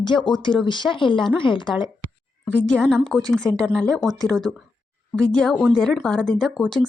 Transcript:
ವಿದ್ಯಾ ಓದ್ತಿರೋ ವಿಷಯ ಎಲ್ಲಾನು ಹೇಳ್ತಾಳೆ. ವಿದ್ಯಾ ನಮ್ಮ ಕೋಚಿಂಗ್ ಸೆಂಟರ್ನಲ್ಲೇ ಓದ್ತಿರೋದು. ವಿದ್ಯಾ ಒಂದೆರಡು ವಾರದಿಂದ ಕೋಚಿಂಗ್.